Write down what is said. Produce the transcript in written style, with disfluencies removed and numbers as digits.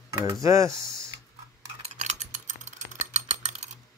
There's this.